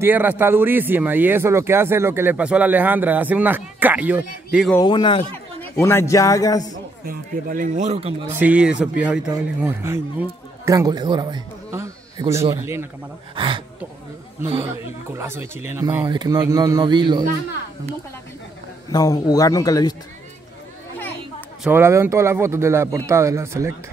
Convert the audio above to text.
Tierra está durísima y eso es lo que hace lo que le pasó a la Alejandra, hace unas callos, digo, unas llagas. Los pies valen oro, camarada. Sí, esos pies ahorita valen oro. Ay, no. Gran goleadora, vaya. Ah, es goleadora. Chilena, camarada. Ah. No, el golazo de chilena. No, es que no vi lo. No, jugar nunca la he visto. Solo la veo en todas las fotos de la portada de la Selecta.